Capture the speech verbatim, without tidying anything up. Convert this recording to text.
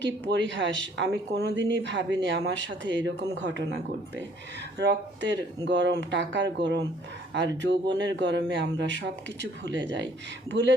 কি পরিহাস, আমি কোনোদিনই ভাবিনি আমার সাথে এরকম ঘটনা ঘটবে। রক্তের গরম, টাকার গরম আর যৌবনের গরমে আমরা সব কিছু ভুলে যাই, ভুলে।